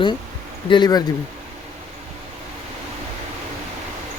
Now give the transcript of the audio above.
Delivery দিবে।